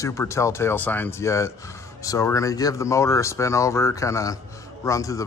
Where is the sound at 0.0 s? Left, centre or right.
Centre.